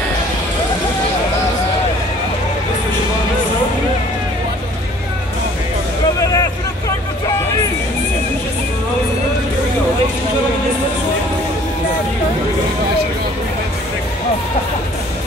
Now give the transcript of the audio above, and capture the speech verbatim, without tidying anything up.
Throw that ass in the paper, Tony! Here we go, ladies and gentlemen, this one is for you. Here we go.